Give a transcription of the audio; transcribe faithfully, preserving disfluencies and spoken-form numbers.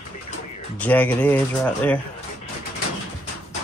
Jagged edge right there.